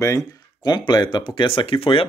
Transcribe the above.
Bem completa, porque essa aqui foi a